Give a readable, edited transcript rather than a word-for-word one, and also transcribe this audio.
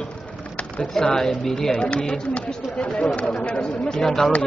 Απέκτησα εμπειρία εκεί. Ήταν καλό.